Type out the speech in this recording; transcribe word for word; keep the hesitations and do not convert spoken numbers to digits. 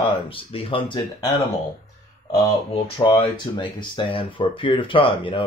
Times the hunted animal uh, will try to make a stand for a period of time. You know,